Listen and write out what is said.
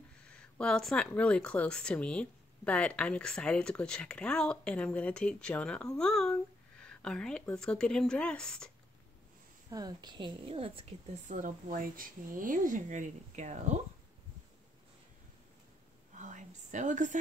Well, it's not really close to me, but I'm excited to go check it out, and I'm going to take Jonah along. All right, let's go get him dressed. Okay, let's get this little boy changed and ready to go. Oh, I'm so excited.